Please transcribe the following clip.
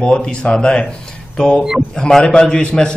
बहुत ही सादा है। तो हमारे पास जो इसमें